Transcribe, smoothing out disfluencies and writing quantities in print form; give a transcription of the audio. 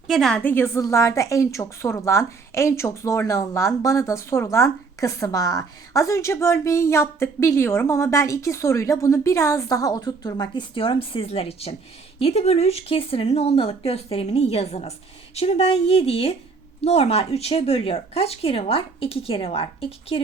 Genelde yazılılarda en çok sorulan, en çok zorlanılan, bana da sorulan kısma. Az önce bölmeyi yaptık biliyorum ama ben iki soruyla bunu biraz daha oturtturmak istiyorum sizler için. 7 bölü 3 kesrinin ondalık gösterimini yazınız. Şimdi ben 7'yi normal 3'e bölüyorum. Kaç kere var? 2 kere var. 2 kere.